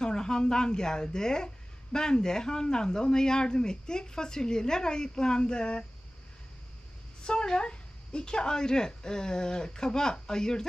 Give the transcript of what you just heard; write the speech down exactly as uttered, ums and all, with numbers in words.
Sonra Handan geldi. Ben de Handan da ona yardım ettik. Fasulyeler ayıklandı. Sonra iki ayrı e, kaba ayırdık.